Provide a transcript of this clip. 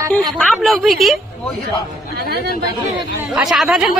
आप लोग भी की? अच्छा, आधा जन।